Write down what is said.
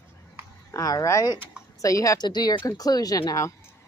All right. So you have to do your conclusion now.